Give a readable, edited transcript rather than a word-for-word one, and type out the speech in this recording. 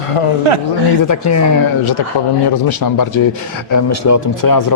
Nigdy tak nie, że tak powiem, nie rozmyślam. Bardziej myślę o tym, co ja zrobię.